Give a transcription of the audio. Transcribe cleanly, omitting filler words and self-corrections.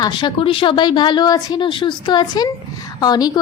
আশা করি সবাই ভালো আছেন ও সুস্থ আছেন। অনেক।